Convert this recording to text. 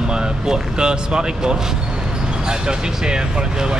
Cuộn cơ Sport X4 cho chiếc xe Ford Ranger.